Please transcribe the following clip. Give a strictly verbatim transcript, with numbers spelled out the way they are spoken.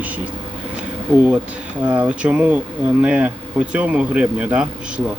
шість. От, а чому не по цьому гребню, да, йшло?